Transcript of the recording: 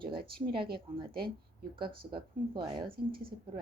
구조가 치밀하게 강화된 육각수가 풍부하여 생체세포를.